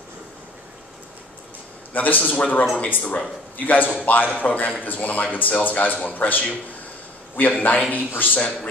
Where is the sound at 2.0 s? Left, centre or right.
Left.